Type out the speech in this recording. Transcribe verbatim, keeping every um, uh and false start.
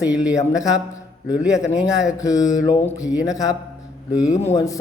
สี่เหลี่ยมนะครับ หรือเรียกกันง่ายๆก็คือโลงผีนะครับ หรือมวล